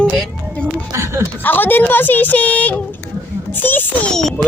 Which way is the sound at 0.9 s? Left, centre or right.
Right.